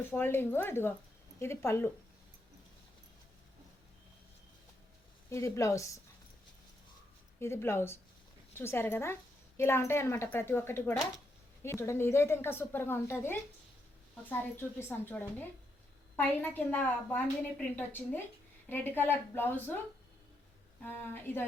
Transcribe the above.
Folding. ఇదిగో ఇది పళ్ళు, ఇది బ్లౌజ్, ఇది బ్లౌజ్. చూసారు కదా, ఇలా ఉంటాయి అన్నమాట ప్రతి ఒక్కటి కూడా. ఇది చూడండి, ఇదైతే ఇంకా సూపర్గా ఉంటుంది. ఒకసారి చూపిస్తాను చూడండి. పైన కింద బాందిని ప్రింట్ వచ్చింది, red colour blouse. ఇది.